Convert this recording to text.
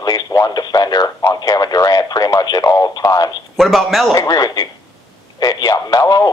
Least one defender on Kevin Durant pretty much at all times. What about Melo? I agree with you. Yeah, Melo.